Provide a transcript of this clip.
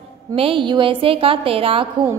मैं यूएसए का तैराक हूँ।